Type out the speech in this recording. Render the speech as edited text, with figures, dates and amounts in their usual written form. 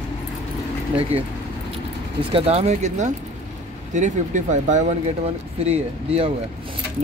देखिए इसका दाम है कितना, 355, buy one get one free है, दिया हुआ है।